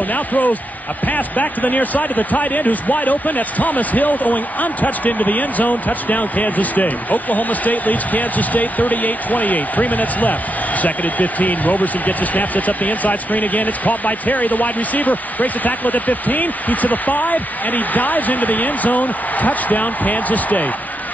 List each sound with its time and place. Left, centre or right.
0.1 s speech: left